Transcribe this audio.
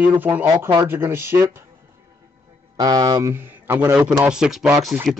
Uniform. All cards are going to ship. I'm going to open all 6 boxes, get